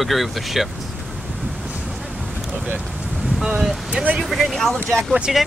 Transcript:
Agree with the shifts. Okay. Young lady over here in the olive jacket, what's your name?